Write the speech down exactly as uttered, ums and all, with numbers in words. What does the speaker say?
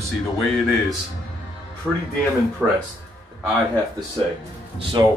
See the way it is, pretty damn impressed, I have to say. So.